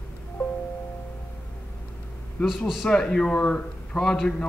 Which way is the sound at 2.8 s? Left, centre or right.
Centre.